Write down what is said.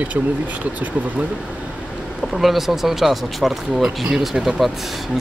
Nie chciał mówić, to coś poważnego? No, problemy są cały czas. Od czwartku jakiś wirus mnie dopadł, nic.